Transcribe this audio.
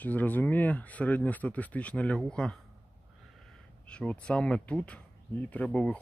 Чи зрозуміє середньостатистична лягуха, що от саме тут їй треба виходити?